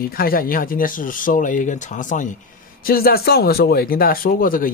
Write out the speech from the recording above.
你看一下银行今天是收了一根长上影。其实，在上午的时候我也跟大家说过这个。